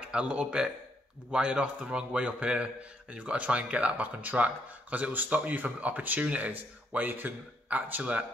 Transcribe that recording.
A little bit wired off the wrong way up here, and you've got to try and get that back on track, because it will stop you from opportunities where you can actually